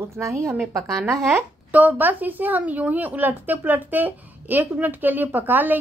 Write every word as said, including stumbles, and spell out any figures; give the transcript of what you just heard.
उतना ही हमें पकाना है। तो बस इसे हम यूं ही उलटते पलटते एक मिनट के लिए पका लेंगे।